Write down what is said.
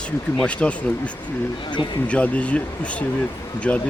Çünkü maçtan sonra çok mücadeleci, üst seviye mücadele.